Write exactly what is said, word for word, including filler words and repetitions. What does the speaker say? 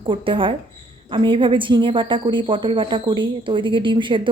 করতে হয়। আমি এইভাবে ঝিঙে বাটা করি, পটল বাটা করি। তো ওইদিকে ডিম সেদ্ধ।